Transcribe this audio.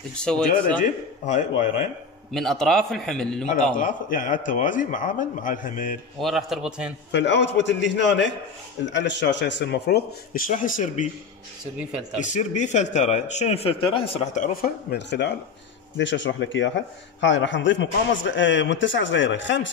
ايش سويت؟ مجرد أجيب هاي وايرين من أطراف الحمل المقاومة، على أطراف يعني على التوازي مع من؟ مع الحمل. وين راح تربطهن؟ فال output اللي هنا على الشاشة هسه المفروض إيش راح يصير بيه؟ يصير بيه فلترة. يصير بيه فلترة، شنو الفلتره؟ هسه راح تعرفها من خلال ليش اشرح لك إياها. هاي راح نضيف مقاومة متسعه صغيرة 5.